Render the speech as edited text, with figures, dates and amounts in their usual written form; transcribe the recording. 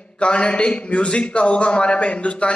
Carnatic music का होगा हमारे यहाँ पे, हिंदुस्तानी।